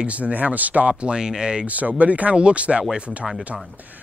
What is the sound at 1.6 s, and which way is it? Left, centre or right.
Speech, right.